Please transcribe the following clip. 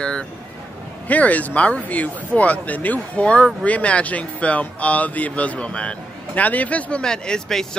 Here is my review for the new horror reimagining film of The Invisible Man. Now, The Invisible Man is based